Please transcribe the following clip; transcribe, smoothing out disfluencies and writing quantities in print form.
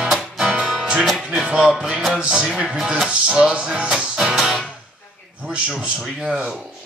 Entschuldigung, gnädige Frau, bringen Sie mir bitte Saus, ist wurscht, ob's Wiener.